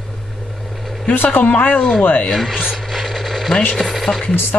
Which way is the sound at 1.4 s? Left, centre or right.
Left.